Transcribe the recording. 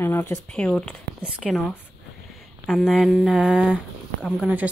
And I've just peeled the skin off, and then I'm going to just